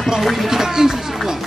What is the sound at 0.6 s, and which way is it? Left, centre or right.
Speech, centre.